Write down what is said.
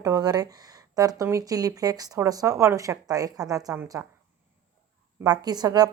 वगैरे, तर तुम्ही चिली फ्लेक्स थोडंसं वाढू शकता एखादा चमचा. बाकी सगळं.